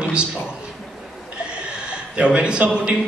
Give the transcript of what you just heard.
To be strong. They are very supportive.